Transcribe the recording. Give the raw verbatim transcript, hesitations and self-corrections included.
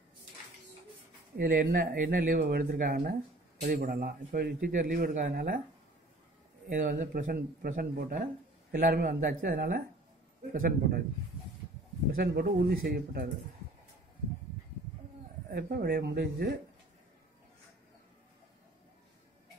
இதில் என்ன என்ன லீவு எடுத்திருக்காங்கன்னு பதிவு பண்ணலாம். இப்போ டீச்சர் லீவ் எடுக்காதனால இதை வந்து ப்ரெசன்ட் ப்ரெசன்ட் போட்டால் எல்லாருமே வந்தாச்சு, அதனால் ப்ரெசன்ட் போட்டாச்சு. ப்ரெசன்ட் போட்டு உறுதி செய்யப்பட்டார். இப்போ வெளியே முடிஞ்சு.